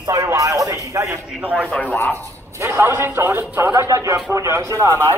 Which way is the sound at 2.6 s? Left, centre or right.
Right.